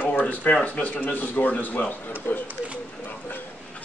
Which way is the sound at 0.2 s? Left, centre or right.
Left.